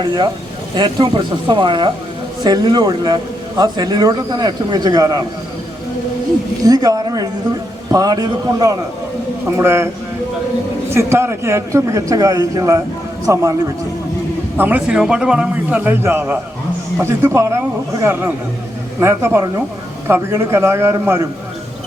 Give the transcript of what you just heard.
പാടിയ ഏറ്റവും പ്രശസ്തമായ സെല്ലുലോയിഡിലെ ആ സെല്ലുലോയിഡിൽ തന്നെ ഏറ്റവും മികച്ച ഗാനമാണ്. ഈ ഗാനം എഴുതിയത് പാടിയത് കൊണ്ടാണ് നമ്മുടെ സിത്താരയ്ക്ക് ഏറ്റവും മികച്ച ഗായികയ്ക്കുള്ള സമ്മാനം ലഭിച്ചത്. നമ്മൾ സിനിമ പാട്ട് പാടാൻ വേണ്ടിയിട്ടല്ല ഈ ജാഥ. പക്ഷെ ഇത് പാടാൻ ഒരു കാരണമുണ്ട്. നേരത്തെ പറഞ്ഞു, കവികളും കലാകാരന്മാരും.